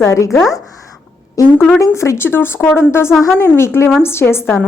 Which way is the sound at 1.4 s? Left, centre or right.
Left.